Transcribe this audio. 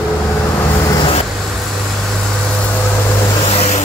(no speech)